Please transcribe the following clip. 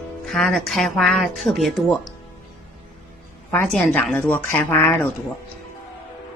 它的开花特别多，花见长得多，开花都多。